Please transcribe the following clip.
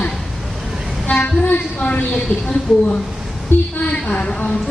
จากพระราชกรณียกิจทั้งปวงที่ใต้ฝ่าละอองธุ